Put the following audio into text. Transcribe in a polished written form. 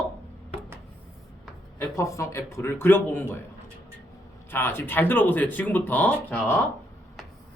F 합성 F를 그려보는 거예요. 자, 지금 잘 들어보세요. 지금부터. 자.